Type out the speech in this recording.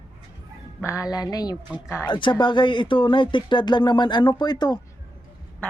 Bahala na yung pangkain. At sa bagay ito, Nay, tiklad lang naman. Ano po ito?